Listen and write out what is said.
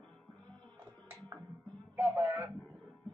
Cover.